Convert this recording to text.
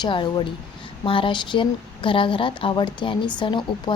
अळूवडी महाराष्ट्रीयन घराघरात आवडते आणि सण उपवास.